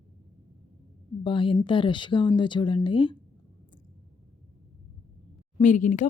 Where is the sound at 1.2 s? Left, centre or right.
Left.